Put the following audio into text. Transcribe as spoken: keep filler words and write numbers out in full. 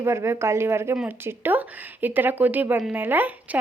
ಬರಬೇಕು, ಅಲ್ಲಿವರೆಗೆ ಮುಚ್ಚಿಟ್ಟು ಈ ಥರ ಕುದಿ ಬಂದಮೇಲೆ.